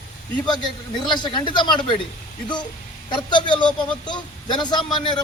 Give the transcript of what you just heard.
ಈ ಬಗ್ಗೆ ನಿರ್ಲಕ್ಷ್ಯ ಖಂಡಿತ ಮಾಡಬೇಡಿ. ಇದು ಕರ್ತವ್ಯ ಲೋಪ ಮತ್ತು ಜನಸಾಮಾನ್ಯರ.